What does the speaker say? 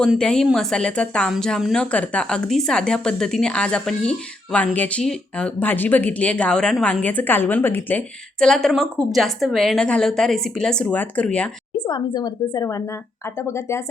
कोणत्याही मसाल्याचा तामझाम न करता अगदी साध्या पद्धतीने आज आपण ही वांग्याची भाजी बघितली आहे, गावरान वांग्याचं कालवण बघितलं आहे. चला तर मग खूप जास्त वेळ न घालवता रेसिपीला सुरुवात करूया. स्वामी समर्थ सर्वांना. आता बघा, त्या